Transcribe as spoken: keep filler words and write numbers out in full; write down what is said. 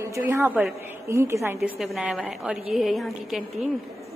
जो यहाँ पर यहीं के साइंटिस्ट ने बनाया हुआ है। और ये है यहाँ की कैंटीन।